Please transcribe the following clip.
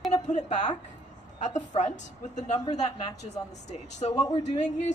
We're gonna put it back at the front with the number that matches on the stage. So what we're doing here